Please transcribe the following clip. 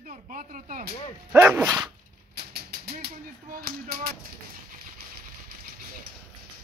Батра там. Высуни ствол, не давай.